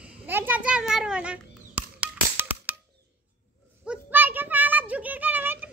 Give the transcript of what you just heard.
देख चाचा, मारो ना। पुष्पा के साला झुकेगा ना।